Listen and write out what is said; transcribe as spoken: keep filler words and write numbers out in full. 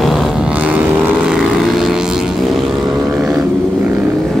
(no speech)